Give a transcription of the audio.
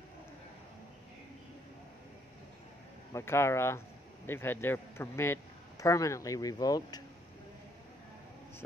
Bacara, they've had their permit permanently revoked.